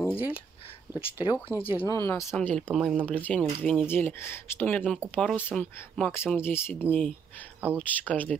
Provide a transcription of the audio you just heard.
Недель, до 4 недель. Но на самом деле, по моим наблюдениям, 2 недели. Что медным купоросом максимум 10 дней, а лучше каждые